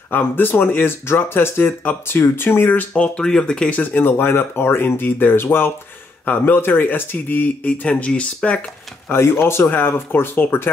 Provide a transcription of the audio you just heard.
This one is drop tested up to 2 meters. All three of the cases in the lineup are indeed there as well. Military STD 810G spec. You also have, of course, full protection.